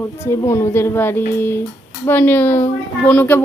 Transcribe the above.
হচ্ছে বনুদের বাড়ি। বনুকে।